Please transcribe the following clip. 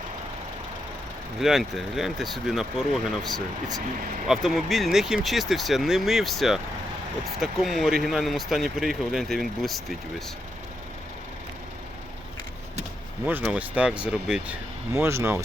Гляньте, гляньте сюди на пороги, на все. І автомобіль не хімчистився, не мився. От в такому оригінальному стані приїхав, гляньте, він блистить весь. Можна ось так зробити, можна ось.